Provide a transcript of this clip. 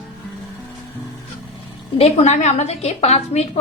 দেখুন, আমি আপনাদেরকে 5 মিনিট।